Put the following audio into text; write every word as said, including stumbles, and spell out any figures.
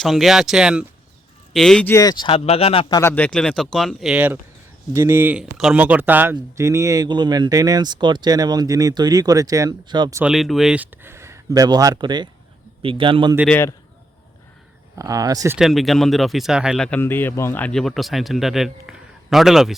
সঙ্গে আছেন এই যে ছাদ বাগান আপনারা দেখলেন এতক্ষণ, এর যিনি কর্মকর্তা, যিনি এগুলো মেনটেনেন্স করছেন এবং যিনি তৈরি করেছেন সব সলিড ওয়েস্ট ব্যবহার করে, বিজ্ঞান মন্দিরের অ্যাসিস্ট্যান্ট বিজ্ঞান মন্দির অফিসার হাইলাকান্দি এবং আর্যভট্ট সায়েন্স সেন্টারের নোডাল অফিসার।